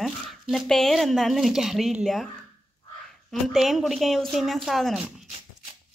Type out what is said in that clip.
ഇതിന്റെ പേരെന്താണെന്ന് എനിക്കറിയില്ല. നമ്മൾ തേൻ കുടിക്കാൻ യൂസ് ചെയ്യുന്ന സാധനം.